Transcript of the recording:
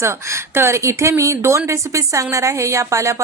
तर इथे मी दोन रेसिपीज सांगणार आहे या.